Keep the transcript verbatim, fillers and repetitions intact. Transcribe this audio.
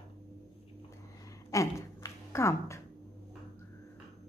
And count.